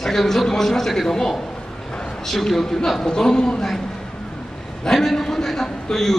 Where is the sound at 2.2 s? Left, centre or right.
Centre.